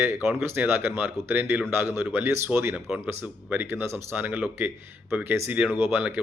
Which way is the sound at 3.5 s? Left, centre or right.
Right.